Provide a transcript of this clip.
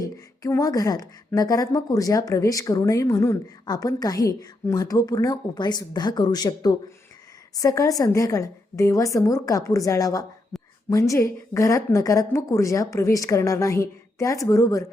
किंवा घरात नकारात्मक ऊर्जा प्रवेश करू नये म्हणून आपण काही महत्त्वपूर्ण उपायसुद्धा करू शकतो. सकाळ संध्याकाळ देवासमोर कापूर जाळावा, म्हणजे घरात नकारात्मक ऊर्जा प्रवेश करणार नाही. त्याचबरोबर.